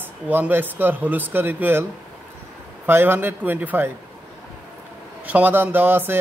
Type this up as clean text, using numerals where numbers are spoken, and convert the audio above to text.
One by x square whole square equal 525। সমাধান দেওয়া আছে।